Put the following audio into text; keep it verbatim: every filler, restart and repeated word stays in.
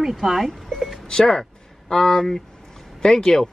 Reply? Sure. Um, thank you.